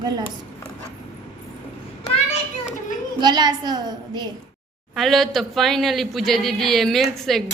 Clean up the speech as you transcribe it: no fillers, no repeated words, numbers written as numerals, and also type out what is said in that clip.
Glass. Glass દે. હાલો, તો finally પૂજા દીદીએ milkshake.